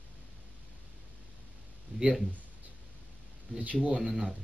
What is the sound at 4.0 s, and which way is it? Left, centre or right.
Speech, centre.